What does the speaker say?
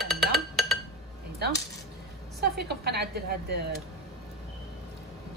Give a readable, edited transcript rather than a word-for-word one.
كاملة هكذا. صافي كنبقى نعدل هاد.